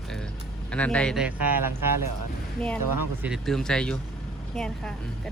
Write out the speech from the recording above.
เออ อันนั้นได้ค่าหลังคาแล้ว แม่น แต่ว่าเฮาก็สิได้เติมใจอยู่ แม่นค่ะ อืม ก็